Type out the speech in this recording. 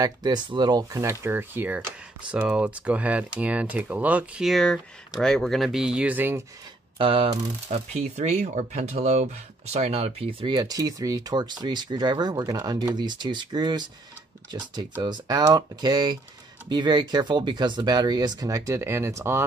This little connector here. So let's go ahead and take a look here. Right, we're going to be using a P3 or pentalobe, sorry, not a P3, a T3 Torx 3 screwdriver. We're going to undo these two screws. Just take those out, okay? Be very careful because the battery is connected and it's on.